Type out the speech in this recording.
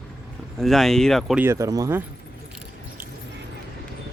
જ્યાં હીરા કોડિયાતરમાં હે.